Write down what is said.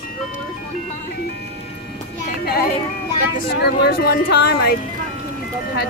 Scribblers one time. Okay. Got the Scribblers one time. I had